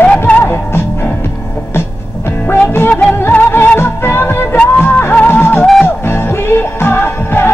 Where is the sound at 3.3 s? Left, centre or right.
Left.